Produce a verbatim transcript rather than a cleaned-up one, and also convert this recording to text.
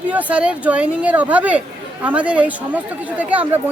স্যারের জয়েনিংয়ের অভাবে আমাদের এই সমস্ত কিছু থেকে আমরা।